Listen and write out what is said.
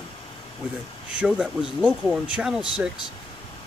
with a show that was local on Channel 6.